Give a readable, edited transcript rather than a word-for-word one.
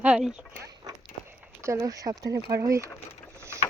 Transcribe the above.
ভাই। চলো সাবধানে পার হই।